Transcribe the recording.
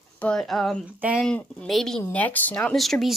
But then maybe next, not Mr. Beast.